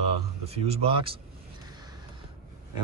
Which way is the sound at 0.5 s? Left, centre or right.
Centre.